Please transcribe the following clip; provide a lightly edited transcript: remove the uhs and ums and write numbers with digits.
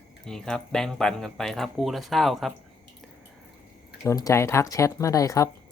นี่ครับแบ่งปันกันไปครับคู่ละ20ครับ สนใจทักแชทมาได้ครับ